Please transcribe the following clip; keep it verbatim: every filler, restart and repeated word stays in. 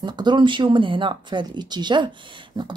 نقدروا نمشيو من هنا في هذا الاتجاه. نقدروا.